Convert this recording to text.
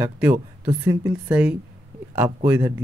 सकते हो। तो सिंपल सही आपको इधर।